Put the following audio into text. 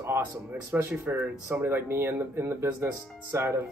Awesome, especially for somebody like me in the business side of